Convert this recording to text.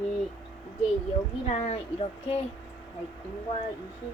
이제 여기랑 이렇게 0과 20.